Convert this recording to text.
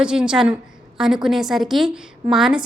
ఆలోచించాను అనుకునేసరికి మానసి.